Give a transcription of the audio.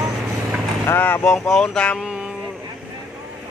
បងប្អូនតាម។